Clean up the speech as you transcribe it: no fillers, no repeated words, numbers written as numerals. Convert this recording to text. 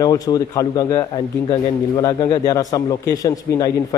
Also the Kaluganga and Ginganga and Nilwala Ganga. There are some locations being identified.